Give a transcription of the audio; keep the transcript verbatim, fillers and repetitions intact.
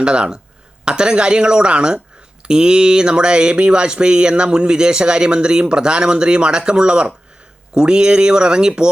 കണ്ടതാണ്. അത്തരം കാര്യങ്ങളോടാണ് ഈ നമ്മുടെ എ ബി വാജ്പേയി എന്ന മുൻ വിദേശകാര്യമന്ത്രിയും പ്രധാനമന്ത്രിയും അടക്കമുള്ളവർ കുടിയേറിയവർ ഇറങ്ങി.